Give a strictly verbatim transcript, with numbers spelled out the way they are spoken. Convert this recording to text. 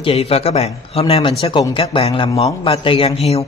Chị và các bạn, hôm nay mình sẽ cùng các bạn làm món pate gan heo.